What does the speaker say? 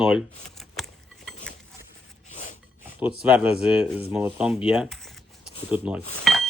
0. Тут сверла з молотком б'є, і тут 0.